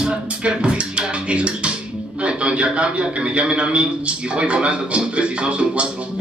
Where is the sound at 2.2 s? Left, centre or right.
Right.